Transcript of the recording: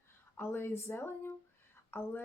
але із зеленню. Але